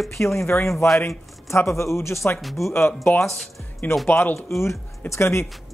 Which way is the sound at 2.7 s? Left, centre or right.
Left.